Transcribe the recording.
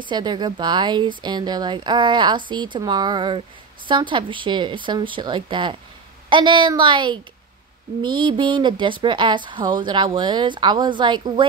Said their goodbyes and they're like, all right, I'll see you tomorrow, or some type of shit, some shit like that. And then, like, me being the desperate ass hoe that I was like, wait.